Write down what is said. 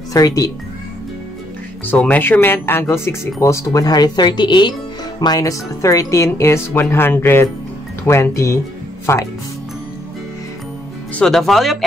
13. So measurement angle 6 equals to 138 minus 13 is 125. So the value of